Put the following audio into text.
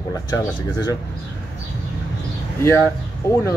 Por las charlas y qué sé yo. Y a uno